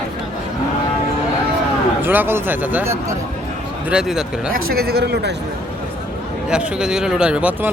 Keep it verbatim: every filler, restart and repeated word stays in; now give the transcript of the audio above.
জোড়া কত চাই চাচা? দুটাই দুই দাঁত করে না? একশো কেজি করে লোট আসবে। একশো কেজি করে লোড আসবে বর্তমান।